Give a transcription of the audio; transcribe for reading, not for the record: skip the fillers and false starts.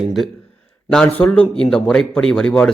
நான் சொல்லும் இந்த முறைப்படி வழிபாடு.